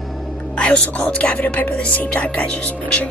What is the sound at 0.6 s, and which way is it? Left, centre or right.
Speech, left.